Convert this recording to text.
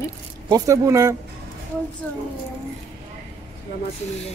Poftă bună! Mulțumim! La masă.